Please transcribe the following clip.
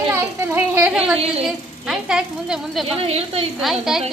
ಆಯ್ತಲ್ಲ, ಏನು ಮತ್ತೆ? ಆಯ್ತು ಆಯ್ತು, ಮುಂದೆ ಮುಂದೆ ಬಾ. ಹೇಳ್ತಾ ಇದ್ದೆ. ಆಯ್ತು ಆಯ್ತು.